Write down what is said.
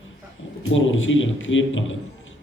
போகிற ஒரு ஃபீல் எனக்கு க்ரியேட் பண்ணல.